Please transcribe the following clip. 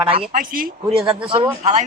পাইছি। 20,000 দিছো। ফালাই।